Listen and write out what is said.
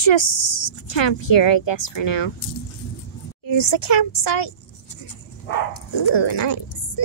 Just camp here, I guess, for now. Here's the campsite. Ooh, nice.